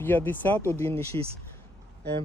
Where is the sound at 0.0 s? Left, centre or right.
Centre.